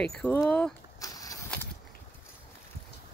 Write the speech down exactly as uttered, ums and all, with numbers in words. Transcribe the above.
Very cool.